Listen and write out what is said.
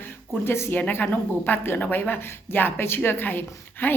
คุณจะเสียนะคะ น้องโบป้าเตือนเอาไว้ว่า อย่าไปเชื่อใครให้